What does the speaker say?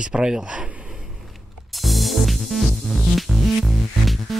Исправил.